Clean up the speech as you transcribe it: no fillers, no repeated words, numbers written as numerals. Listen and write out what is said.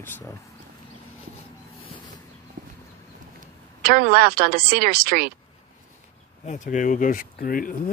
So. Turn left onto Cedar Street. That's okay, we'll go straight.